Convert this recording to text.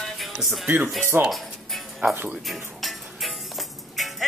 This is a beautiful song. Absolutely beautiful.